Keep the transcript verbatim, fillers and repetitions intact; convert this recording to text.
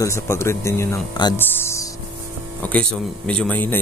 Sa pag-rent ninyo ng ads. Okay, so medyo mahina.